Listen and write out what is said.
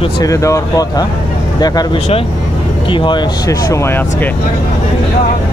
ছেড়ে দেওয়ার কথা। দেখার বিষয় কি হয় শেষ সময় আজকে।